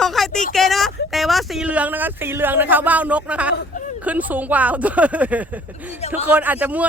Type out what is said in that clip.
ของใครตีเกนะคะแต่ว่าสีเหลืองนะคะ สีเหลืองนะคะ ว่าวนกนะคะ ขึ้นสูงกว่า ทุกคนอาจจะมั่ว